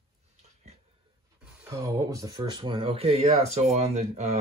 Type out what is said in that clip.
Oh, what was the first one? Okay, yeah, so on the